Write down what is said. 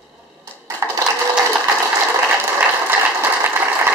(no speech)